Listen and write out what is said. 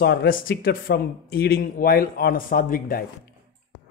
Are restricted from eating while on a Sattvic diet.